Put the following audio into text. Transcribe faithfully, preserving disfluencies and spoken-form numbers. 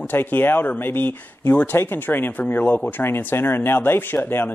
Take you out, or maybe you were taking training from your local training center and now they've shut down.